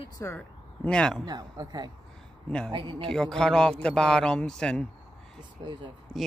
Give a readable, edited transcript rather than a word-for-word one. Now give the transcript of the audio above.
Or No. No, okay. No. You'll cut off the bottoms and dispose of.